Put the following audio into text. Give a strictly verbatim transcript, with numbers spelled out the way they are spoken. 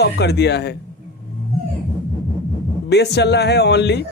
Of कर दिया है, बेस चल रहा है ओनली।